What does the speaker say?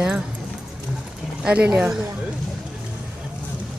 Allez Léa.